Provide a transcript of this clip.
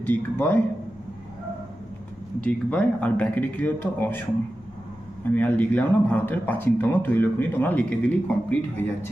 ডিগবয়, ডিগবয়, আর ব্র্যাকেটে কী হতো? অসম। আমি আর লিখলাম না, ভারতের প্রাচীনতম তৈলখনি তোমরা লিখে দিলেই কমপ্লিট হয়ে যাচ্ছে।